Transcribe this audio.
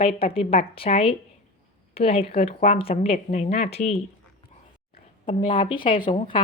ไปปฏิบัติใช้ เพื่อให้เกิดความสำเร็จในหน้าที่ ตำราพิชัยสงคราม